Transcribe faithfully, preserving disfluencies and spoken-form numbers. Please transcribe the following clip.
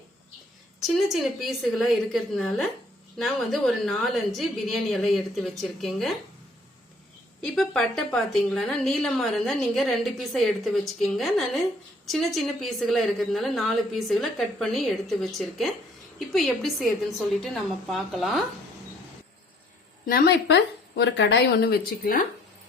சின்ன சின்ன பீஸுகளாக இருக்கிறதுனால நான் வந்து ஒரு நாலஞ்சு பிரியாணி இலை எடுத்து வச்சிருக்கேங்க. இப்போ பட்டை பார்த்தீங்களான்னா நீளமாக இருந்தால் நீங்கள் ரெண்டு பீஸை எடுத்து வச்சுக்கோங்க. நான் சின்ன சின்ன பீஸுகளாக இருக்கிறதுனால நாலு பீஸுகளை கட் பண்ணி எடுத்து வச்சிருக்கேன். இப்போ எப்படி செய்யுதுன்னு சொல்லிட்டு நம்ம பார்க்கலாம். நம்ம இப்போ ஒரு கடாய் ஒன்று வச்சுக்கலாம்.